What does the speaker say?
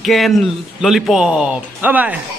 Chicken lollipop. O bhai.